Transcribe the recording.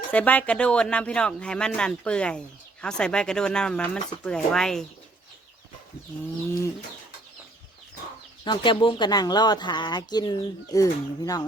ใส่ใบกระโดนนำพี่น้องให้มันนั่นเปื่อยเขาใส่ใบกระโดนนำมันสิเปื่อยไว นี่ น้องแก้มบุ้มก็นั่งรอถากินอึ่งพี่น้อง